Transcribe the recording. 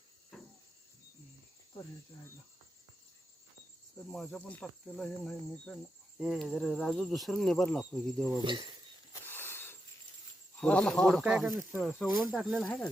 तर हे आईला. साहेब, माझ्या पण ताकदीला हे नाही, मी काय हे जरा राजू, दुसरं नेबर लागतो की देवबाबा. काय का सवळून टाकलेलं आहे का?